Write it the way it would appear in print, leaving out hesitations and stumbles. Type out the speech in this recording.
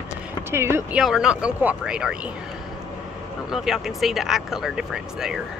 Two, y'all are not gonna cooperate, are you? I don't know if y'all can see the eye color difference there.